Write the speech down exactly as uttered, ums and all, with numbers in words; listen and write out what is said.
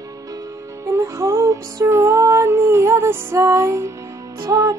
In hopes you're on the other side, talking.